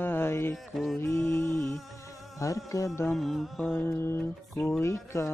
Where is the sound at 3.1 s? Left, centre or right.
Centre.